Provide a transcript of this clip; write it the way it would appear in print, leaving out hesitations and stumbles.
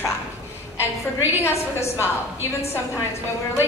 Track, and for greeting us with a smile, even sometimes when we're late.